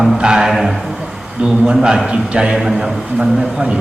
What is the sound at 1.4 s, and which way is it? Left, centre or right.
A man's voice, centre.